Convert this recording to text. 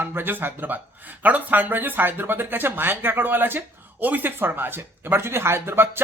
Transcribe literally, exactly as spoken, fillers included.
Sunrisers Hyderabad, কারণ Sunrisers হায়দ্রাবাদের কাছে মায়াঙ্ক আগরওয়াল আছে, অভিষেক শর্মা আছে। এবার যদি হায়দ্রাবাদ।